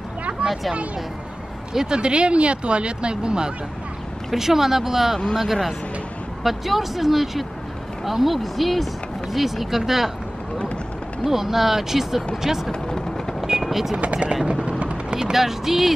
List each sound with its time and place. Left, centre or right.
0.3 s a sound: right
1.7 s speech: right
2.0 s speech: right
4.3 s speech: centre
11.2 s speech: centre
13.7 s vehicle: centre
13.9 s speech: right
14.8 s a sound: right
15.3 s speech: centre